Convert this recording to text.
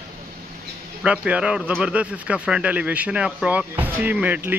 बड़ा प्यारा और ज़बरदस्त इसका फ्रंट एलिवेशन है। अप्रॉक्सीमेटली।